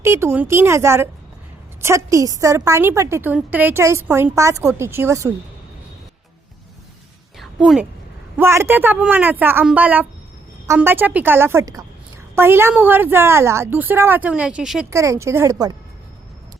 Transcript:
पट्टीतून 3036 तर पाणीपट्टीतून 43.5 कोटीची वसुली. पुणे. वाढत्या तापमानाचा आंबाच्या पिकाला फटका. पहिला मोहर जळाला, दुसरा वाचवण्याची शेतकऱ्यांची धडपड.